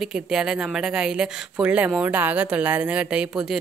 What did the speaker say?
കിട്ടിയാലേ നമ്മുടെ കയ്യിൽ ഫുൾ എമൗണ്ട് ആകത്തുള്ളായിരുന്നു കേട്ടോ. ഈ പുതിയൊരു.